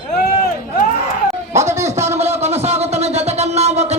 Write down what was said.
మొదటి స్థానంలో కొనసాగుతున్న జత కన్నా ఒక